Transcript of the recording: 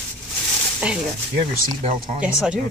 There you go. Do you have your seatbelt on? Yes, I do.